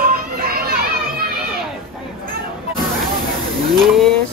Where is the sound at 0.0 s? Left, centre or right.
Right.